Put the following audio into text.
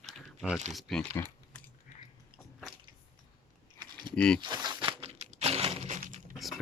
Ale to jest pięknie. I